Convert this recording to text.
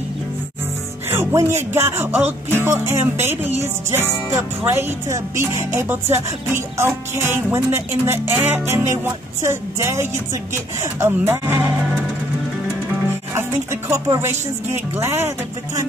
When you got old people and babies just to pray to be able to be okay when they're in the air and they want to dare you to get a mad. I think the corporations get glad every time.